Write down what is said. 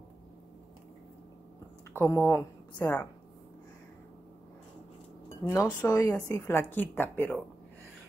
Como, o sea, no soy así flaquita, pero